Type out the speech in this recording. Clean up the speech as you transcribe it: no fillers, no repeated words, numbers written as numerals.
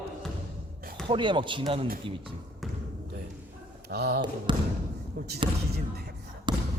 허리에 막 쥐나는 느낌 있지. 네. 아, 그럼 진짜 뒤지는데.